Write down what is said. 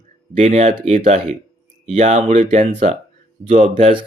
देण्यात येत आहे. यामुळे त्यांचा जो अभ्यास.